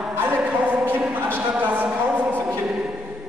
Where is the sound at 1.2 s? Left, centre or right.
Right.